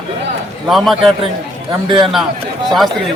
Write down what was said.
లామా క్యాటరింగ్ ఎండి అయిన శాస్త్రి.